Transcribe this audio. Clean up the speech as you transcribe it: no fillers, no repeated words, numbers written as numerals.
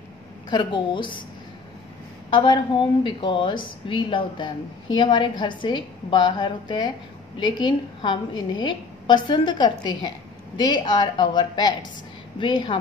खरगोश our home because we love them. ये हमारे घर से बाहर होते हैं लेकिन हम इन्हें पसंद करते हैं। They are our pets. Way.